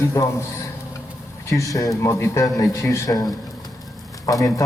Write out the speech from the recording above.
Idąc w ciszy, modlitewnej ciszy, pamiętając.